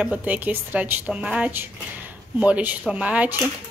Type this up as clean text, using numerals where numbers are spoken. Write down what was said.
Eu botei aqui o extrato de tomate, molho de tomate.